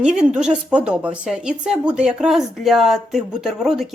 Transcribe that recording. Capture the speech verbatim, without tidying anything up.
Мені він дуже сподобався. І це буде якраз для тих бутербродиків.